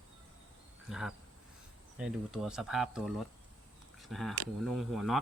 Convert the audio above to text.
นะครับ ให้ดูตัวสภาพตัวรถ นะฮะหัวนงหัวน็อต